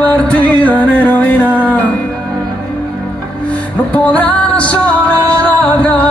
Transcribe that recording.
Convertido en heroína. No podrá la soledad.